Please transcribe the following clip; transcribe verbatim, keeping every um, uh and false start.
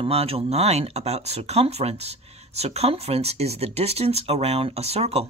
Module nine about circumference. Circumference is the distance around a circle.